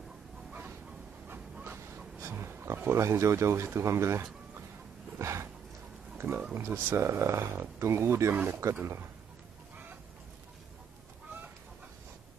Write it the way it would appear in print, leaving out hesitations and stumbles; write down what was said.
Kapoklah yang jauh-jauh situ ngambilnya. Kena pun susah. Tunggu dia mendekat dulu.